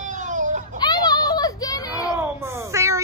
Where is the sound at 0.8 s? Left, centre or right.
Centre.